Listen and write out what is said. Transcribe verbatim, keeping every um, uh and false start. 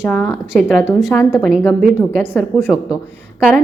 क्षेत्रातून शांतपणे गंभीर धोक्यात सरकू शकतो. कारण.